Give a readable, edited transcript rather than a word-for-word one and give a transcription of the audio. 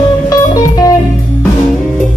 (no speech)